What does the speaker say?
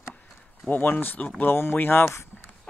What one's the one we have?